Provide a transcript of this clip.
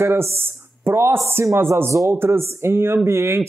Próximas às outras em ambientes.